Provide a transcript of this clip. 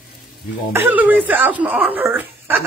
You gonna be Louise said, ouch, my arm hurt.